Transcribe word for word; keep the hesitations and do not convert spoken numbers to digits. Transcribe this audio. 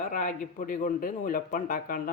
റാഗിപ്പൊടി കൊണ്ട് നൂലപ്പം ഉണ്ടാക്കാനുള്ള.